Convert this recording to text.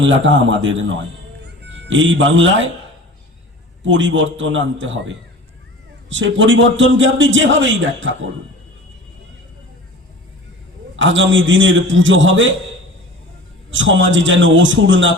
বাংলাটা আমাদের নয়। এই বাংলায় পরিবর্তন আনতে হবে। সে পরিবর্তনকে আপনি যেভাবেই ব্যাখ্যা করুন, আগামী দিনের পুজো হবে সমাজে যেন অসুর না।